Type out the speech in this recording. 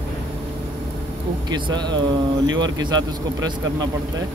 Hook के साथ, liver के साथ इसको प्रेस करना पड़ता है।